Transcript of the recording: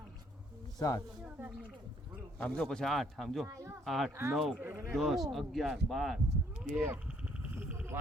7, આમ જો, પછી 8, આમ જો, 8, 9, 10, 11, 12, 13.